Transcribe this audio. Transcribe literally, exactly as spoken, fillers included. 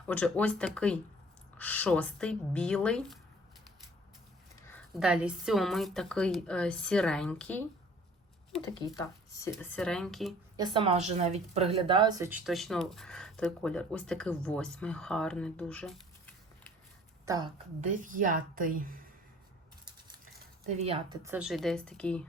Отже, ось такий шостий, білий. Далі сьомий, такий е, сіренький. Ну, такий, так, сіренький. Я сама вже навіть приглядаюся, чи точно той колір. Ось такий восьмий, гарний дуже. Так, дев'ятий. Дев'ятий, це вже йде такий.